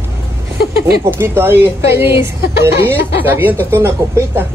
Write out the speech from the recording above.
Un poquito ahí, feliz. Feliz, se avienta usted una copita.